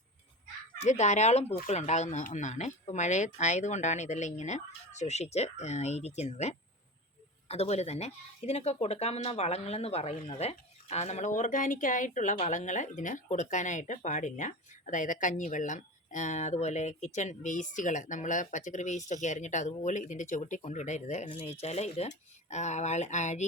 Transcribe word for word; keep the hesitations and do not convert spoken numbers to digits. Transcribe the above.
ഇത് ധാരാളം പൂക്കളുണ്ടാകുന്ന ഒന്നാണ്. ഇപ്പോൾ മഴ ആയതുകൊണ്ടാണ് ഇതെല്ലാം ഇങ്ങനെ ശോഷിച്ച് ഇരിക്കുന്നത്. അതുപോലെ തന്നെ ഇതിനൊക്കെ കൊടുക്കാവുന്ന വളങ്ങളെന്ന് പറയുന്നത് നമ്മൾ ഓർഗാനിക്കായിട്ടുള്ള വളങ്ങൾ ഇതിന് കൊടുക്കാനായിട്ട് പാടില്ല. അതായത് കഞ്ഞിവെള്ളം, അതുപോലെ കിച്ചൺ വേസ്റ്റുകൾ, നമ്മൾ പച്ചക്കറി വേസ്റ്റൊക്കെ അരിഞ്ഞിട്ട് അതുപോലെ ഇതിന്റെ ചുവട്ടിൽ കൊണ്ടിടരുത്. എന്നു വെച്ചാൽ ഇത് അഴി.